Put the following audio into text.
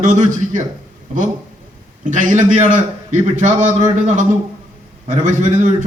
കൊണ്ടുവന്ന് വെച്ചിരിക്കുക. അപ്പം കയ്യിലെന്ത് ചെയ്യാണ്? ഈ ഭിക്ഷാപാത്രമായിട്ട് നടന്നു. പരമശിവന്.